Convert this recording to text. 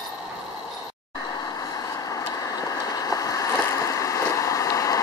(no speech)